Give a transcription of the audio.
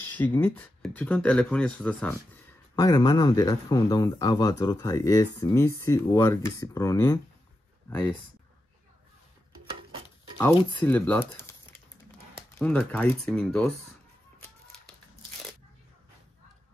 შიგნით თვითონ ტელეფონი S23. მაგრამ მანამდე რა თქმა უნდა უნდა ავაძროთ აი ეს მისი უვარგისი ბრონი, აი ეს. აუცილებლად უნდა გაიწმინდოს.